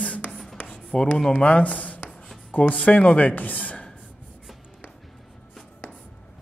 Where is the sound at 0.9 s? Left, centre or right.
Left.